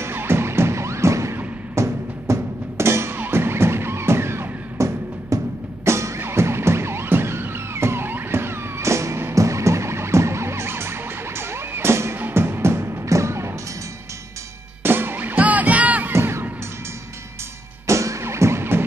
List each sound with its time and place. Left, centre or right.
0.0 s music: right
14.8 s music: right
16.1 s music: right
17.8 s music: right